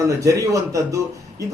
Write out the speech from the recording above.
ಜರಿಯುವಂಥದ್ದು ಇದು.